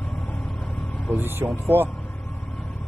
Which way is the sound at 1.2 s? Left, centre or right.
Right.